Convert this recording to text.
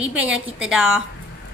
Ribbon yang kita dah.